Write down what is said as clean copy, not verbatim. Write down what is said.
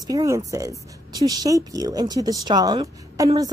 Experiences to shape you into the strong and